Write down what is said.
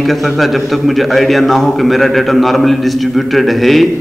कह सकता जब तक मुझे आइडिया ना हो कि मेरा data normally distributed है।